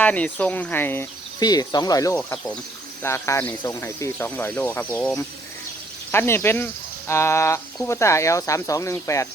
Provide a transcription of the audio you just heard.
นี่ส่งให้ฟรี200 โลครับผม ราคานี่ส่งให้ฟรี200 โลครับผม คันนี้เป็น คูโบต้า L 3218